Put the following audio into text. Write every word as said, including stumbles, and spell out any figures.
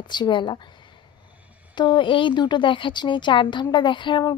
রাত্রিবেলা। তো এই দুটো দেখাচ্ছি, এই চারধামটা দেখার আমার।